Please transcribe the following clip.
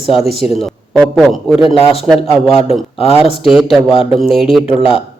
സാധിച്ചിരുന്നു. ഒപ്പം ഒരു നാഷണൽ അവാർഡും 6 സ്റ്റേറ്റ് അവാർഡും നേടിയിട്ടുള്ള.